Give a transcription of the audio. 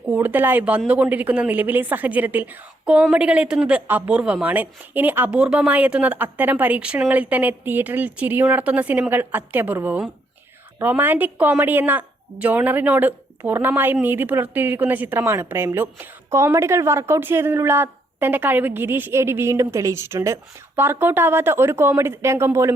കൂടുതലായി വന്നുകൊണ്ടിരിക്കുന്ന നിലവിലെ സാഹചര്യത്തിൽ കോമഡികൾ എത്തുന്നത് അപൂർവമാണ്. ഇനി അപൂർവമായി എത്തുന്ന അത്തരം പരീക്ഷണങ്ങളിൽ തന്നെ തിയേറ്ററിൽ ചിരിയുണർത്തുന്ന സിനിമകൾ അത്യപൂർവവും. റൊമാൻറ്റിക് കോമഡി എന്ന ജോണറിനോട് പൂർണ്ണമായും നീതി പുലർത്തിയിരിക്കുന്ന ചിത്രമാണ് പ്രേമലു. കോമഡികൾ വർക്കൗട്ട് ചെയ്തതിനുള്ള തന്റെ കഴിവ് ഗിരീഷ് എഡി വീണ്ടും തെളിയിച്ചിട്ടുണ്ട്. വർക്കൗട്ട് ആവാത്ത ഒരു കോമഡി രംഗം പോലും.